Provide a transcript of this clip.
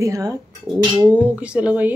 दिखा। ओहो, किससे लगाई?